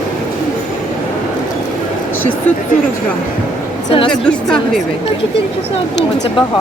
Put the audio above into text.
640 грам. Це до 100 гривень. О, це багато.